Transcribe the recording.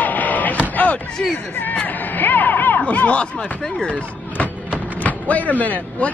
Oh, Jesus! Almost lost my fingers. Wait a minute, what?